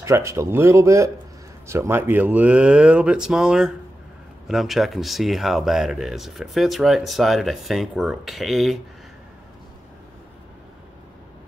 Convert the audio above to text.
Stretched a little bit, so it might be a little bit smaller, but I'm checking to see how bad it is. If it fits right inside it, I think we're okay.